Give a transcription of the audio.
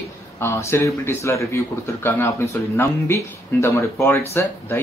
செலிபிரிட்டிஸ்லாம் review கொடுத்துருக்காங்க அப்படின்னு சொல்லி நம்பி இந்த மாதிரி ப்ராடக்ட்ஸை.